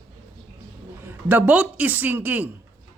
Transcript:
The boat is sinking.